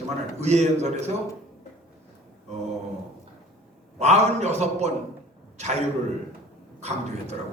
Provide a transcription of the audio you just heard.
의회연설에서 46번 자유를 강조했더라고요.